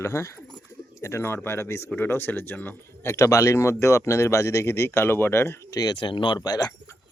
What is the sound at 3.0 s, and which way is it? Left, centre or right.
Speech, left.